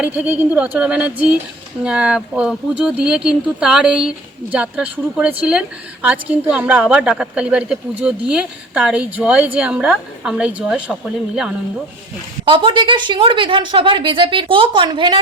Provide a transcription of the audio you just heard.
বাড়ি থেকেই কিন্তু রচনা ব্যানার্জি পুজো দিয়ে কিন্তু তার এই যাত্রা শুরু করেছিলেন। আজ কিন্তু আমরা আবার ডাকাত কালীবাড়িতে পুজো দিয়ে তার এই জয় যে আমরা এই জয় সকলে মিলে আনন্দ। অপরদিকে সিঙ্গুর বিধানসভার বিজেপির কো কনভেনার।